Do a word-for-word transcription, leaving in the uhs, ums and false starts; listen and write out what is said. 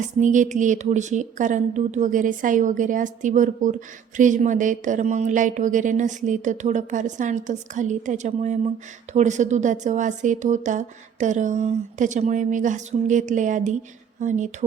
घासणी घेतली आहे थोडीशी, कारण दूध वगैरे साई वगैरे असती भरपूर फ्रीजमध्ये, तर मग लाईट वगैरे नसली तर थोडंफार सांडतंच खाली, त्याच्यामुळे मग थोडंसं दुधाचं वास येत होता, तर त्याच्यामुळे मी घासून घेतले आधी आणि थो.